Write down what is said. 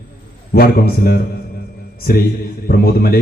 Ward councillor Shri Pramod Malay.